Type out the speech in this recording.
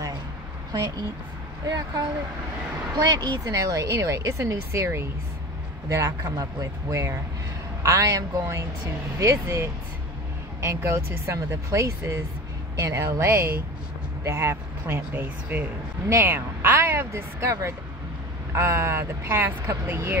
Plant Eats, what did I call it? Plant Eats in LA. Anyway, it's a new series that I've come up with where I am going to visit and go to some of the places in LA that have plant-based food. Now, I have discovered the past couple of years.